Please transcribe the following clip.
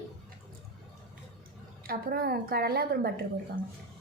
அப்புறம் கடலை, அப்புறம் பட்டர் போட்டிருக்காங்க.